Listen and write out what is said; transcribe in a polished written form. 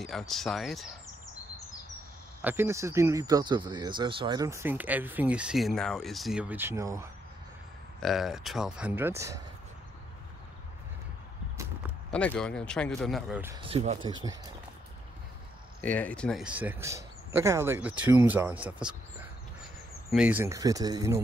Outside. I think this has been rebuilt over the years though, so I don't think everything you're seeing now is the original 1200s. When I go, I'm going to try and go down that road, see where that takes me. Yeah, 1896. Look at how like the tombs are and stuff. That's amazing compared to, you know,